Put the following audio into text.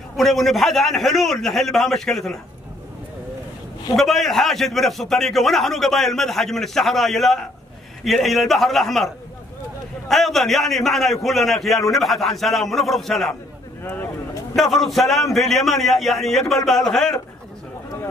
ونبحث عن حلول نحل بها مشكلتنا. وقبائل حاشد بنفس الطريقة، ونحن قبائل مذحج من الصحراء إلى البحر الأحمر أيضا، يعني معنا يكون لنا كيان ونبحث عن سلام ونفرض سلام، نفرض سلام في اليمن يعني يقبل بها الخير.